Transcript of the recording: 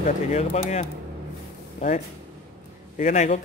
Cả thẻ nhớ các bác nhé. Đấy. Thì cái này có.